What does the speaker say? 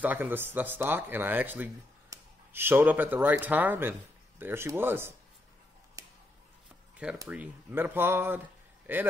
Stocking the stock, and I actually showed up at the right time, and there she was. Caterpie, Metapod, and